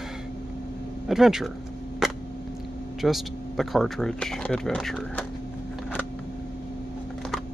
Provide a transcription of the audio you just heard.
Adventure. Just the cartridge Adventure.